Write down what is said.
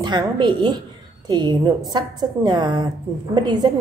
Tháng bị thì lượng sắt rất là mất đi rất.